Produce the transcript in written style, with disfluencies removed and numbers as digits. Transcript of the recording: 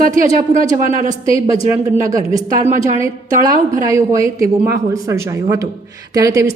થી અજાપુરા જવાના રસ્તે બજરંગનગર વિસ્તારમાં જાણે તળાવ ભરાયો હોય તેવો માહોલ સર્જાયો હતો. ત્યારે તે